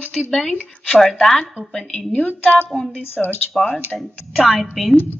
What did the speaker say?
the bank. For that, open a new tab on the search bar, then type in